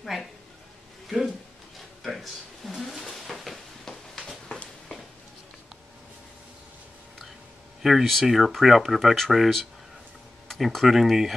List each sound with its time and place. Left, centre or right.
0.0 s speech: centre
1.0 s a sound: centre
7.8 s speech: centre